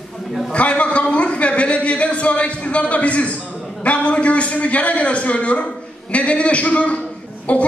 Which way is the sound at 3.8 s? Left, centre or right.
Left.